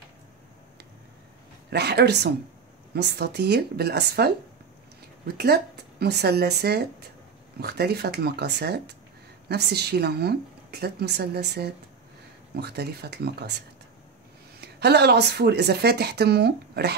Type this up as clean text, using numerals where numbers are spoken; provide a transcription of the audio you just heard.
رح ارسم مستطيل بالأسفل وثلاث مثلثات مختلفة المقاسات، نفس الشي لهون ثلاث مثلثات مختلفة المقاسات. هلأ العصفور إذا فاتح تمه رح.